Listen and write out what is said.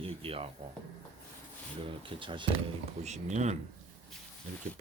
얘기하고 이렇게 자세히 보시면 이렇게.